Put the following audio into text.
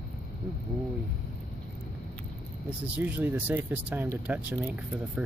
Good boy. This is usually the safest time to touch a mink for the first.